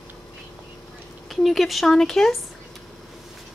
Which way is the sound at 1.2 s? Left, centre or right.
Centre.